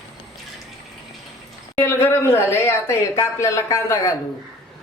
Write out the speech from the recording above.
तेल गरम झालंय, आता हे कापल्याला कांदा घालू.